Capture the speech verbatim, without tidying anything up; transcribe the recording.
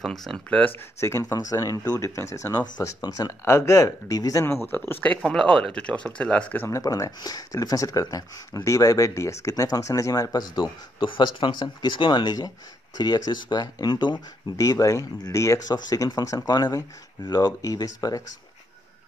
Function plus second function into differentiation of first function. अगर division में होता तो उसका एक फॉर्मूला और है जो चौसठ से लास्ट के सामने पढ़ना है। तो डिफ्रेंशिएट करते हैं, d y by d x, कितने फंक्शन है जी हमारे पास, दो। तो फर्स्ट फंक्शन किसको मान लीजिए three x square into d by d x of second function कौन है भाई, लॉग ई बेस पर एक्स।